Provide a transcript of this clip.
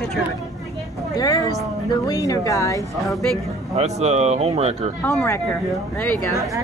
Picture of it. There's the wiener guy, or big. That's the homewrecker. Homewrecker. There you go.